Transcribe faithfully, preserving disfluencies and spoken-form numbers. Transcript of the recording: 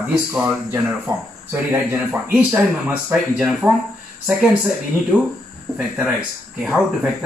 This called general form. So we write general form. Each time I must write in general form. Second step, we need to factorize. Okay, how to factorize?